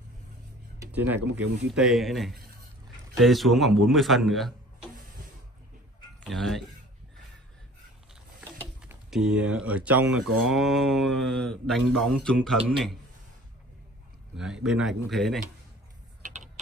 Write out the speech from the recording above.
Trên này có một cái ống chữ T ấy này, T xuống khoảng 40 phân nữa. Đấy. Thì ở trong là có đánh bóng chống thấm này. Đấy, bên này cũng thế này.